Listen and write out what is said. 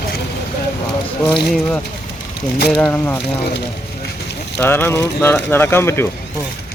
അപ്പോൾ ഇനി എന്തിനാണെന്ന് അറിയാമല്ലോ. സാധാരണ നടക്കാൻ പറ്റുമോ? ഓ.